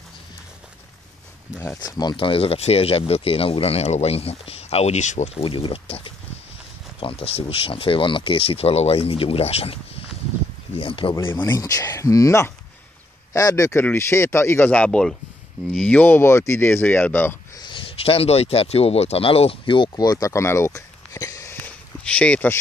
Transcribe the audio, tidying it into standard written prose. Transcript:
De hát mondtam, hogy azokat fél zsebből kéne ugrani a lovainknak. Hát úgy is volt, úgy ugrották. Fantasztikusan föl vannak készítve a lovaim így ugráson. Ilyen probléma nincs. Na! Erdő körüli séta igazából jó volt idézőjelbe a Steindeutert, jó volt a meló, jók voltak a melók. Séta.